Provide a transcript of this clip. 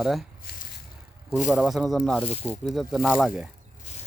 ফুল করা বাঁচানোর জন্য আর কুকরি যাতে না লাগে।